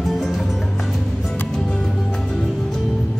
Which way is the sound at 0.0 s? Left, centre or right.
Centre.